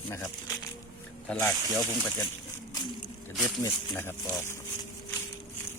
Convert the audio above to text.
นะครับ ถ้ารากเขียวผมก็จะ เด็ดเม็ดนะครับออก